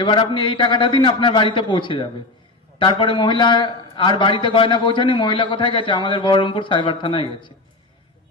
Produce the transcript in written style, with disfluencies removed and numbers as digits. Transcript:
এবার আপনি এই টাকাটা দিন, আপনার বাড়িতে পৌঁছে যাবে। তারপরে মহিলা আর বাড়িতে গয়না পৌঁছানি, মহিলা কোথায় গেছে? আমাদের বহরমপুর সাইবার থানায় গেছে।